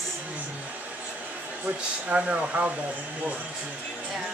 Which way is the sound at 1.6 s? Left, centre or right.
Right.